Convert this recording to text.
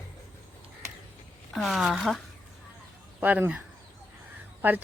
ஆஹா, பாருங்க. பறிச்சு.